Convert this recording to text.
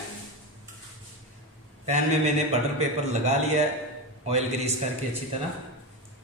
Pan में मैंने butter paper लगा लिया है, ऑयल ग्रीस करके अच्छी तरह।